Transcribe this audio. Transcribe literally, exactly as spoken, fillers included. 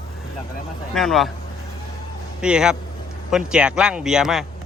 แม่นวะ นี่ครับเพิ่นแจกลังเบียร์มา